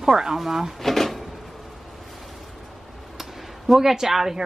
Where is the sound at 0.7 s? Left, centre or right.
Centre.